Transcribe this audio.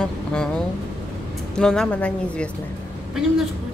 Но нам она неизвестная. Понемножку.